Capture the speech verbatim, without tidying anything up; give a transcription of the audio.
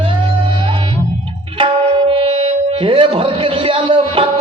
हे भरकटल्यालं.